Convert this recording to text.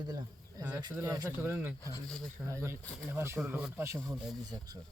দিলাম। হ্যাঁ, 100 দিলাম, 400 করে নই। 500 ফুল। এই দিছে 100।